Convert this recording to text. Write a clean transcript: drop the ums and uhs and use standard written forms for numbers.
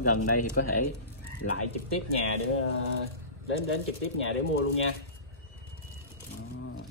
Gần đây thì có thể lại trực tiếp nhà để đến trực tiếp nhà để mua luôn nha. Đó.